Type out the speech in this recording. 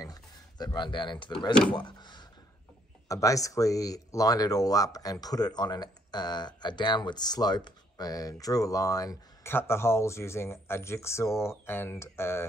That run down into the reservoir. I basically lined it all up and put it on a downward slope and drew a line, cut the holes using a jigsaw and a